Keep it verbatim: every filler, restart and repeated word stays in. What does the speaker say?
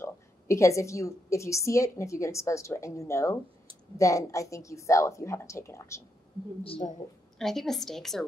Because if you if you see it and if you get exposed to it and you know, then I think you fail if you haven't taken action. Mm-hmm. So, And I think the stakes are